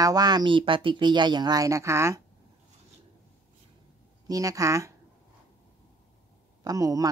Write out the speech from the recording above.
ว่ามีปฏิกิริยาอย่างไรนะคะ นี่นะคะ ป้าหมูหมัก